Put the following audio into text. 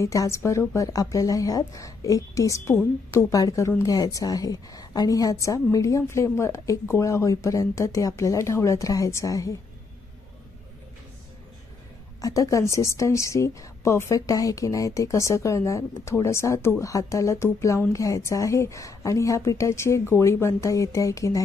त्याचबरोबर आपल्याला ह्यात 1 टीस्पून तूप ॲड करून घ्यायचं आहे आणि ह्याचा मीडियम फ्लेमवर एक गोळा होईपर्यंत ते आपल्याला ढवळत राहायचं आहे. आता कन्सिस्टन्सी परफेक्ट आहे की नाही ते कसं कळणार? थोडासा हाताला तूप लावून घ्यायचं आहे आणि ह्या पिठाची एक गोळी बनता येते आहे की नाही.